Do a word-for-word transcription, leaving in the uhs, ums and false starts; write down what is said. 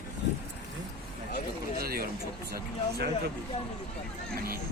Belçika kurdu da diyorum çok güzel. Güzel tabii. Hani.